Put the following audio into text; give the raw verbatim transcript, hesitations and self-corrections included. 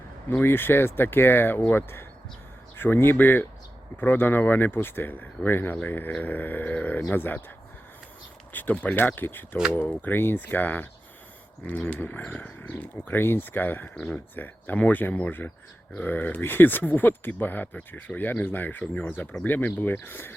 Ну і ще таке, от, що ніби Проданова не пустили, вигнали е, назад. Чи то поляки, чи то українська, м, українська е, це, таможня може, е, з водки багато, чи що. Я не знаю, що в нього за проблеми були.